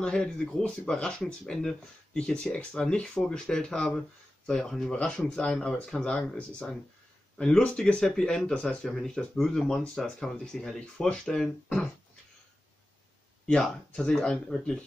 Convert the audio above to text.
Nachher diese große Überraschung zum Ende, die ich jetzt hier extra nicht vorgestellt habe. Soll ja auch eine Überraschung sein, aber ich kann sagen, es ist ein lustiges Happy End. Das heißt, wir haben hier nicht das böse Monster, das kann man sich sicherlich vorstellen. Ja, tatsächlich ein wirklich